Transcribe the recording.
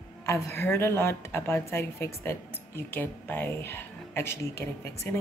I've heard a lot about side effects that you get by actually getting vaccinated.